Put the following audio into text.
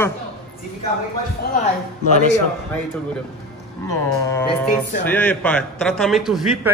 Se ficar ruim, pode falar, hein? Não, olha aí, ó. Aí, Toguro. Nossa. E aí, pai? Tratamento VIP.